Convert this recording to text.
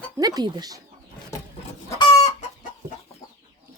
Не підеш.